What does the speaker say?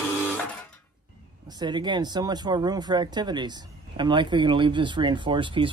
I'll say it again, so much more room for activities. I'm likely going to leave this reinforced piece.